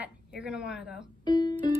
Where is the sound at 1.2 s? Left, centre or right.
Centre.